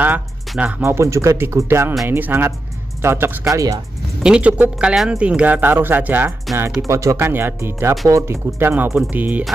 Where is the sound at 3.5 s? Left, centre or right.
Right.